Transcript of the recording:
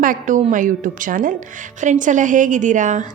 Back to my YouTube channel. Friends ಎಲ್ಲ ಹೇಗಿದ್ದೀರಾ?